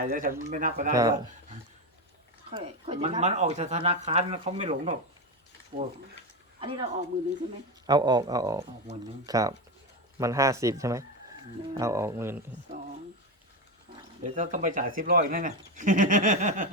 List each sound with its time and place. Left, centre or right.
0.0 s speech: right
2.5 s speech: centre
7.9 s speech: centre
14.3 s speech: right